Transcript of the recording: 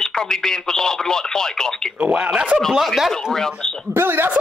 Probably being because I would like to fight Golovkin. Wow, that's a bluff. Billy, that's